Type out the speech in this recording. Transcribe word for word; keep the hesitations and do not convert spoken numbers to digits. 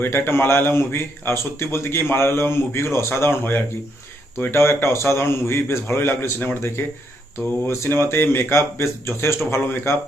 এটা একটা মালায়ালাম মুভি, আর সত্যি বলতে কি মালায়ালাম মুভিগুলো অসাধারণ হয় আর কি। তো এটাও একটা অসাধারণ মুভি, বেশ ভালোই লাগলো সিনেমাটা দেখে। তো সিনেমাতে মেকআপ বেশ যথেষ্ট ভালো মেকআপ।